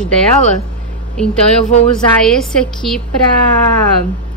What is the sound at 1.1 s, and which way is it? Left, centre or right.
A woman's voice, centre.